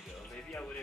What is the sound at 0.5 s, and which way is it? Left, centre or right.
Speech, left.